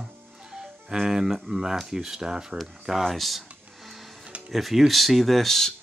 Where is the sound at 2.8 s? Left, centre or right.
Centre.